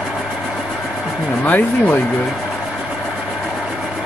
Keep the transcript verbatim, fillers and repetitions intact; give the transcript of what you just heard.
Looking amazingly good.